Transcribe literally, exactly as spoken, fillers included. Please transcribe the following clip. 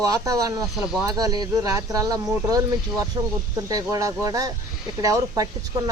వాతావరణం అసలు బాగాలేదు. రాత్రల్లా మూడు రోజుల నుంచి వర్షం కురుతుంటే కూడా కూడా ఇక్కడ ఎవరు పట్టించుకున్న.